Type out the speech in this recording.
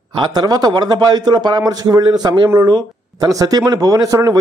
ఆ తర్వాత వరద బాధితుల పరామర్శకు వెళ్లిన సమయంలోనూ తన సతీమణి భువనేశ్వరిని.